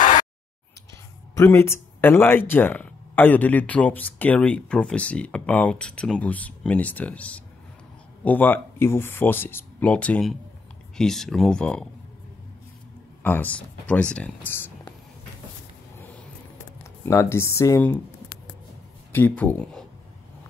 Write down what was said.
Primate Elijah Ayodele drops scary prophecy about Tinubu's ministers over evil forces plotting his removal as president. Now the same people.